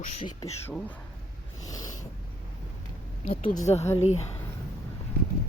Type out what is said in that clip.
Пішов. А тут взагалі.